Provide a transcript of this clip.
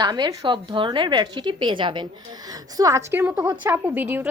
দামের সব ধরনের বেডশিটই পেয়ে যাবেন। সো আজকের মতো হচ্ছে আপু ভিডিওটা।